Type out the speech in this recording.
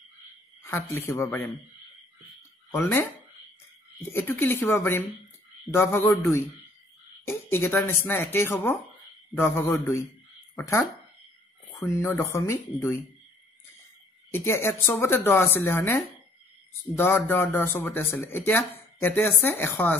7 লিখিব পাৰিম। হ'লনে? এইটো কি লিখিব পাৰিম? 10 ভাগৰ 2। এইকেইটাৰ নিচিনা একেই হ'ব, 10 ভাগৰ 2, অৰ্থাৎ 0.2। এতিয়া ইয়াত চবতে 10 আছিলে, হয়নে? 10 10 10 চবতে আছিলে। এতিয়া ইয়াতে আছে 100।